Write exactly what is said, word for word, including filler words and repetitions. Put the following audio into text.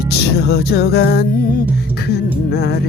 잊혀져간 그날의.